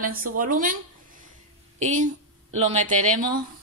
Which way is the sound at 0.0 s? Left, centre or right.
Right.